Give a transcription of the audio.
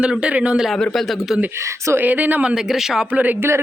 ఉంటే 250 రూపాయలు తగ్గుతుంది. సో ఏదైనా మన దగ్గర షాప్లో రెగ్యులర్.